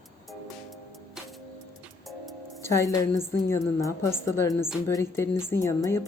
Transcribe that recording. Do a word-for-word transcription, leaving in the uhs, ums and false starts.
Çaylarınızın yanına, pastalarınızın, böreklerinizin yanına.